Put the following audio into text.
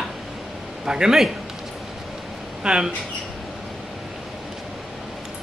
Bugger me.